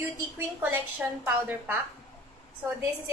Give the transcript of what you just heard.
Beauty Queen Collection Powder Pack. So this is